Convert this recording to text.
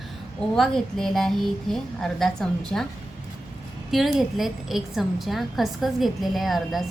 ओवा घेतलेला आहे इथे अर्धा चमचा, तीळ घेतलेत 1 चमचा, खसखस घेतलेला आहे अर्धा.